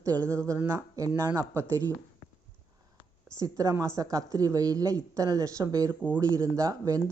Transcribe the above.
எழுதுறதுன்னா என்னன்னு அப்போ தெரியும். சித்திரை மாத கத்திரி வெயிலில் இத்தனை லட்சம் பேர் கூடியிருந்தால் வெந்து.